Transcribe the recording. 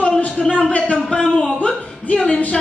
Солнышко нам в этом помогут. Делаем шаг.